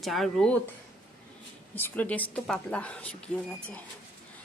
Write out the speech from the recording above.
যা রোদ, স্কুলের ড্রেস তো পাতলা শুকিয়ে গেছে।